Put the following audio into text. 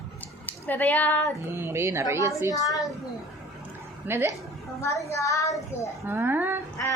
விதையா. அப்படியே நிறைய சீட்ஸ். என்னது? ஆ.